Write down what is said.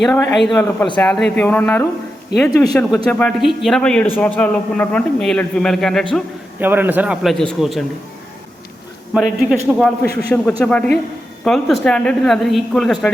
25,000 రూపాయల శాలరీ అయితే ఇవ్వనున్నారు. ఏజ్ విషయానికి వచ్చేపాటికి 27 సంవత్సరాల లోపు ఉన్నటువంటి male and female candidates ఎవరైనా సరే అప్లై చేసుకోవచ్చండి. మరి ఎడ్యుకేషన్ క్వాలిఫికేషన్ విషయానికి వచ్చేపాటికి 12th standard అది ఈక్వల్గా స్టడీ.